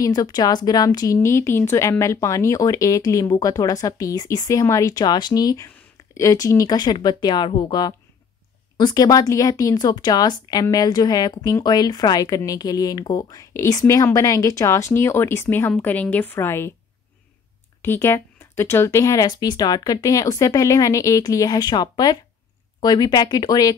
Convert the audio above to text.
350 ग्राम चीनी, 300 ml पानी और एक नींबू का थोड़ा सा पीस। इससे हमारी चाशनी चीनी का शरबत तैयार होगा। उसके बाद लिया है 350 ml जो है cooking oil fry करने के लिए इनको। इसमें हम बनाएंगे चाशनी और इसमें हम करेंगे फ्राई। ठीक है, तो चलते हैं रेसिपी स्टार्ट करते हैं। उससे पहले मैंने एक लिया है शॉपर, कोई भी पैकेट, और एक